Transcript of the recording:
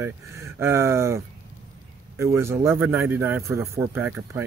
It was $11.99 for the 4-pack of pint.